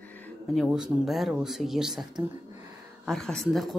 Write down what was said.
Міне, осының бәрі осы Ерсактың арқасында.